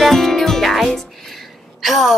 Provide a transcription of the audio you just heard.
Afternoon, guys. Oh,